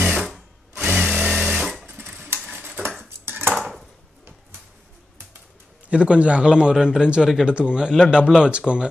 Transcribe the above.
இது கொஞ்சம் அகலமாக ஒரு 2 இன்ச் வரைக்கும் எடுத்துக்கோங்க, இல்லை டபுளாக வச்சுக்கோங்க.